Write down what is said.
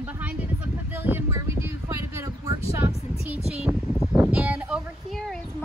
Behind it is a pavilion where we do quite a bit of workshops and teaching. And over here is